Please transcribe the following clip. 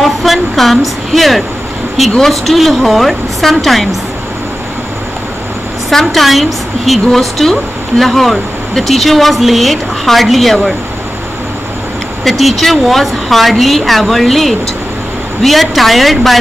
Often comes here. He goes to Lahore sometimes. Sometimes he goes to Lahore. The teacher was late, hardly ever. The teacher was hardly ever late. We are tired by